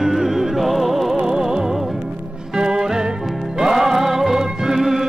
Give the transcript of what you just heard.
ろそれはおつ。